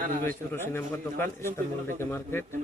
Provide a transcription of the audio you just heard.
2/84 নম্বর দোকান, eastern Mallika market.